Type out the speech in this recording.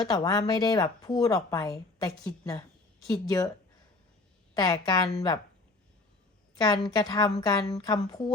แต่ว่าไม่ได้แบบพูดออกไป แต่คิดนะ คิดเยอะ แต่การแบบ การกระทำการคำพูด